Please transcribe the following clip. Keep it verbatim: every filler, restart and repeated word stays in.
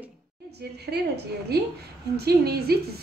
ديال الحريره ديالي عندي هنا زيت.